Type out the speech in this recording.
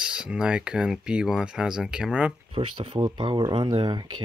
Nikon P1000 camera. First of all, power on the